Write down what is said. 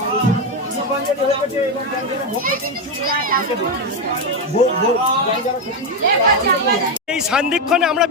এই সন্ধিক্ষণে আমরা।